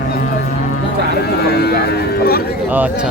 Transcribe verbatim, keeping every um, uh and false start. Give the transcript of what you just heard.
আচ্ছা।